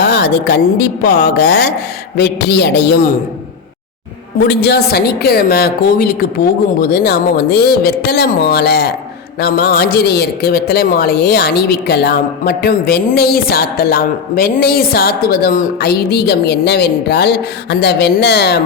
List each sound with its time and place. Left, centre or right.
0.0 s a sound: left
2.1 s a man's voice: left
4.4 s speech: left